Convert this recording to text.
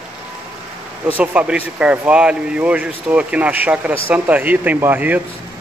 Eu sou Fabrício Carvalho e hoje estou aqui na Chácara Santa Rita, em Barretos.